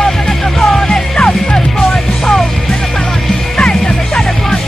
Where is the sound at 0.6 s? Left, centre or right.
Left.